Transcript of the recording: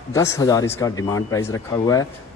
10,000 इसका demand price रखा हुआ है।